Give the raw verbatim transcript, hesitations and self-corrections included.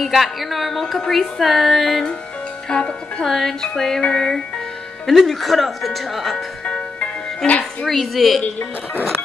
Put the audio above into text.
You got your normal Capri Sun, tropical punch flavor, and then you cut off the top and you freeze it.